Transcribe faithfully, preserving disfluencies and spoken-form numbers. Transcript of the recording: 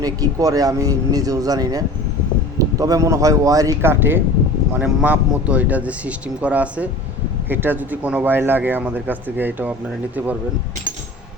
কি করে আমি নিজেও জানি না, তবে মনে হয় ওয়ারই কাটে, মানে মাপ মতো এটা যে সিস্টেম করা আছে। এটা যদি কোনো ভাই লাগে আমাদের কাছ থেকে এটাও আপনারা নিতে পারবেন।